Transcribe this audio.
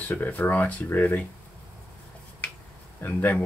Just a bit of variety really. And then